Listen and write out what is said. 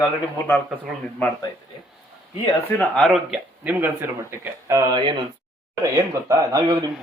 Already ಮೂರ್ನಾಲ್ಕು ಹಸುಗಳನ್ನ ಇದು ಮಾಡ್ತಾ ಇದ್ದೀರಿ. ಈ ಹಸುವಿನ ಆರೋಗ್ಯ ನಿಮ್ಗೆ ಅನ್ಸಿರೋ ಮಟ್ಟಕ್ಕೆ ಏನು ಏನ್ ಗೊತ್ತಾ, ನಾವಿವಾಗ ನಿಮ್ಗೆ.